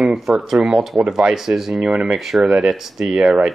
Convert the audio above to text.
Through multiple devices, and you want to make sure that it's the right